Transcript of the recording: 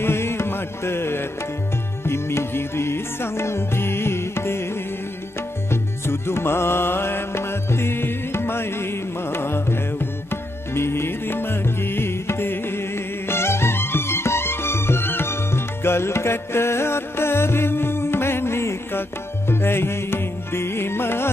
මට ඇති ඉමිහිරි සංගීතේ සුදු මා ඇමති මයි මා ඇව් මිහිරිම ගීතේ. ගල් කැට අතරින් මැණිකක් ඇයි දීම.